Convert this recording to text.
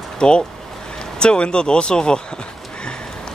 这温度多舒服。